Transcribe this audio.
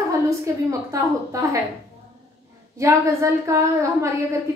तख़ल्लुस के भी मक्ता होता है। या गज़ल का हमारी अगर।